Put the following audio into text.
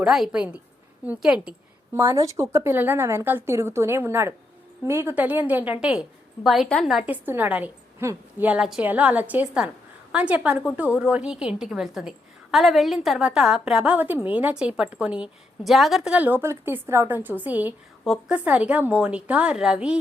కూడా అయిపోయింది. ఇంకేంటి, మనోజ్ కుక్క పిల్లల నా వెనకాల తిరుగుతూనే ఉన్నాడు. మీకు తెలియంది ఏంటంటే బయట నటిస్తున్నాడని. ఎలా చేయాలో అలా చేస్తాను అని చెప్పి అనుకుంటూ రోహిణికి ఇంటికి వెళ్తుంది. అలా వెళ్ళిన తర్వాత ప్రభావతి మీనా చేయి పట్టుకొని జాగ్రత్తగా లోపలికి తీసుకురావటం చూసి ఒక్కసారిగా మోనిక, రవి,